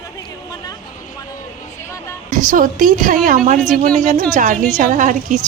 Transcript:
সত্যিই তাই, আমার জীবনে যেন জার্নি ছাড়া আর কিছু।